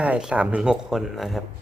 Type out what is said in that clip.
3-6 คนนะครับ